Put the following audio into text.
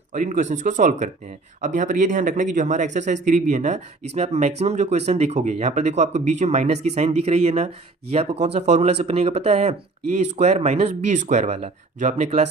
और इन क्वेश्चंस को सॉल्व करते हैं। अब यहाँ पर ये ध्यान रखना कि जो हमारा एक्सरसाइज 3 भी है ना, इसमें आप मैक्सिमम जो क्वेश्चन देखोगे, यहाँ पर देखो आपको बीच में माइनस की साइन दिख रही है ना, ये आपको कौन सा फॉर्मूला से बनेगा पता है, a square minus b square वाला, जो आपने क्लास